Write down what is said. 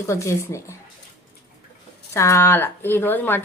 వచ్చేసినాయి చాలా. ఈరోజు.